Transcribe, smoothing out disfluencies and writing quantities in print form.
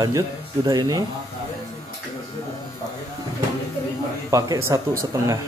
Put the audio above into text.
Lanjut, udah ini pakai 1,5.